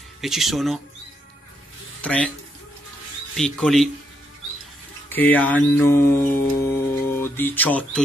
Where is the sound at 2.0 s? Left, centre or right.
Centre.